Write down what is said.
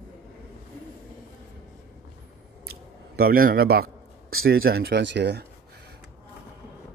Probably another backstage entrance here.